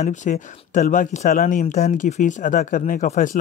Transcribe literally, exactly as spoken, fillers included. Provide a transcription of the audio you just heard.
से तलबा की सालाना इम्तिहान की फ़ीस अदा करने का फ़ैसला।